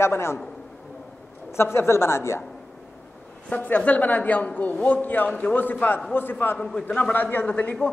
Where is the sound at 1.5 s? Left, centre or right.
Left.